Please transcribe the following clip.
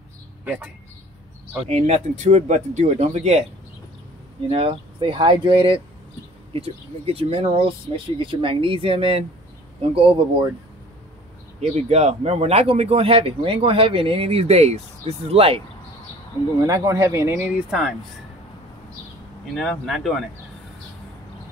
Get it. Ain't nothing to it but to do it. Don't forget. You know, stay hydrated. Get your minerals. Make sure you get your magnesium in. Don't go overboard. Here we go. Remember, we're not going to be going heavy. We ain't going heavy in any of these days. This is light. We're not going heavy in any of these times. You know, not doing it.